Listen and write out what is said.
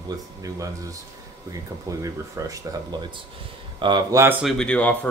With new lenses, we can completely refresh the headlights. Lastly, we do offer